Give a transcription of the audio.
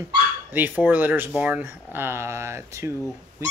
The 4 litters born 2 weeks.